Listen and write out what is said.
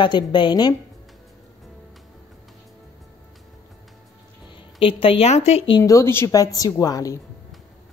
Bene e tagliate in 12 pezzi uguali.